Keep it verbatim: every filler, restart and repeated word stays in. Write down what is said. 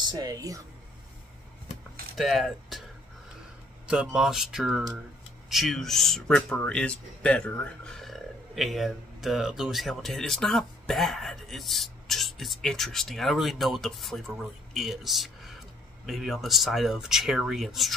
Say that the Monster Juice Ripper is better, and the Lewis Hamilton is not bad. It's just, it's interesting. I don't really know what the flavor really is. Maybe on the side of cherry and